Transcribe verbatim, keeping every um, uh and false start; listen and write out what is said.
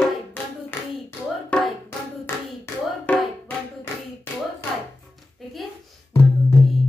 Five one two three four five one two three four five one two three four five. देखिए one two three.